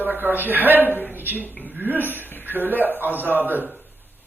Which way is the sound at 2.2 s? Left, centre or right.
Left.